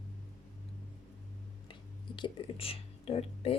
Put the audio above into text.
2, 3, 4, 5.